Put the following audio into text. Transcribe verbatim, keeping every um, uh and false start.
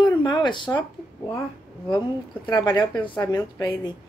Normal, é só, ó, vamos trabalhar o pensamento para ele.